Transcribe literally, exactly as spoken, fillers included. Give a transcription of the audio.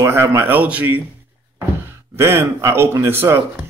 I have my L G. Then I open this up.